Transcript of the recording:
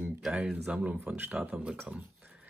Geilen Sammlung von Startern bekommen.